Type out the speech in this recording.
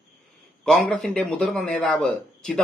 കോൺഗ്രസിന്റെ മുതിർന്ന നേതാവ്